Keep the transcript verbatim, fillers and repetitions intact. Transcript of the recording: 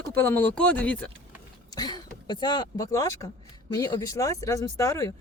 Купила молоко, дивіться. Оця баклажка мені обійшлась разом з тарою.